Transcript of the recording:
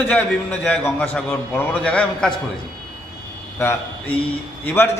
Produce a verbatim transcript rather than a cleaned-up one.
জায়গায়, বিভিন্ন জায়গায়, গঙ্গাসাগর, বড় বড় জায়গায় আমি কাজ করেছি। তা এই এবার।